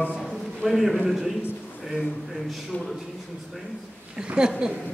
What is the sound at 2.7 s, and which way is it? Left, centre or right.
Speech, left.